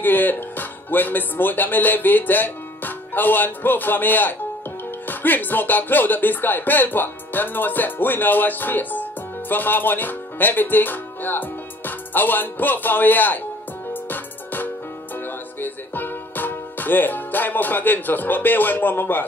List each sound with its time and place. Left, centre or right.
0.0 s speech: left
14.0 s music: left